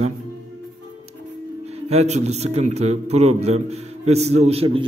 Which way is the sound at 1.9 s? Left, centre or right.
Right.